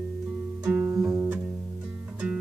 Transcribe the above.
(no speech)